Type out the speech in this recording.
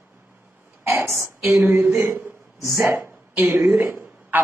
X ei loiyóre de, Z ei loiyóre.